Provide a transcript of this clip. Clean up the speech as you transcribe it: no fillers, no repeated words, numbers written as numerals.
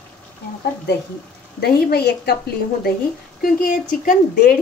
यहाँ पर दही मैं 1 कप ली हूँ दही, क्योंकि ये चिकन 1.5